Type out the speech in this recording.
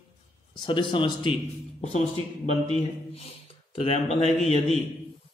सदिश समष्टि उपसमष्टि बनती है। तो एग्जाम्पल है कि यदि